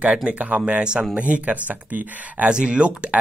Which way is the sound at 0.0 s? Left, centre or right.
Centre.